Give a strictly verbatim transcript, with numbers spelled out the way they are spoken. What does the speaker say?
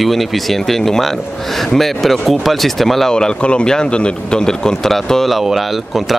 Ineficiente e inhumano. Me preocupa el sistema laboral colombiano, donde, donde el contrato laboral, contrato